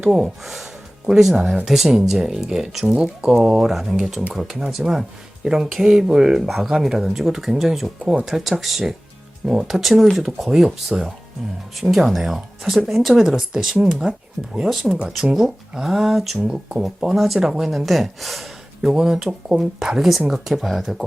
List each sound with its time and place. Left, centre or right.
0.0 s speech: centre
13.8 s speech: right
14.7 s speech: centre
17.5 s speech: centre
17.7 s speech: centre
18.8 s speech: centre
20.0 s speech: centre